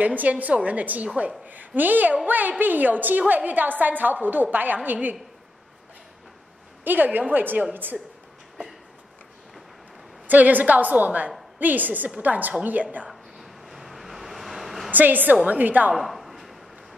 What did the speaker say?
人间做人的机会，你也未必有机会遇到三朝普渡、白羊应运。一个缘会只有一次。这个就是告诉我们，历史是不断重演的。这一次我们遇到了。